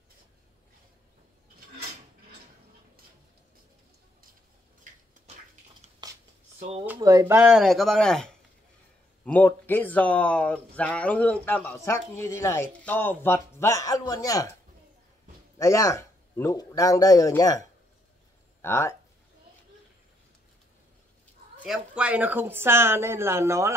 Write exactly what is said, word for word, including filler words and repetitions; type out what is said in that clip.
Số mười ba này các bác này. Một cái giò dáng hương tam bảo sắc như thế này, to vật vã luôn nhá. Đây nhá, nụ đang đây rồi nhá. Đấy. Em quay nó không xa nên là nó